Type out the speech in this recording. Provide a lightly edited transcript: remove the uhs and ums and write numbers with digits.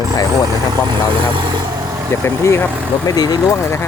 สายโหดนะครับป้อมของเรานะครับ เหยียบเต็มที่ครับรถไม่ดีนี่ล่วงเลยนะฮะ